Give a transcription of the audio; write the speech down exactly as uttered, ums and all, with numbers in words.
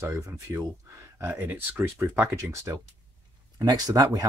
Stove and fuel uh, in its greaseproof packaging still. And next to that we have